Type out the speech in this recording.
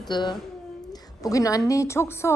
Bugün anneyi çok sor.